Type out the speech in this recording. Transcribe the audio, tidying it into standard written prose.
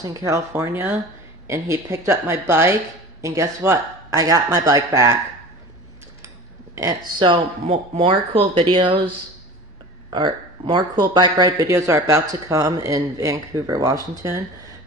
In California, and he picked up my bike, and guess what? I got my bike back. And so more cool videos, or more cool bike ride videos are about to come in Vancouver, Washington.